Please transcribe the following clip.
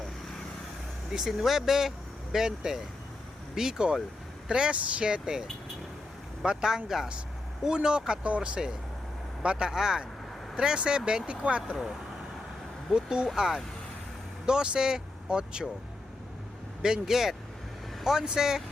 19-20. Bicol, 3-7. Batangas, 1-14. Bataan, 13-24. Butuan, 12-8. Benguet, 11.